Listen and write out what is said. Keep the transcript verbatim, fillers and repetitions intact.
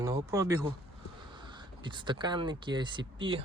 Пробігу, підстаканники, I C P.